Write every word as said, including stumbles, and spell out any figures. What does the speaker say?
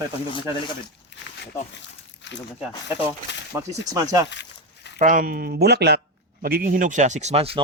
Ito, hinog na siya. Dali ka, Ito, hinog na siya. Ito, magsi six months siya. From bulaklak, magiging hinog siya six months, no?